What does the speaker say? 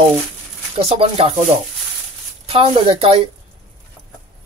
個室溫格嗰度，攤到隻雞。